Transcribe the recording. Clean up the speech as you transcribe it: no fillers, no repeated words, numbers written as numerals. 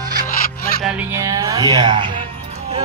Medalinya. Iya.